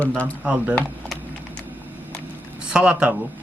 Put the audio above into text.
Aldığım salata bu.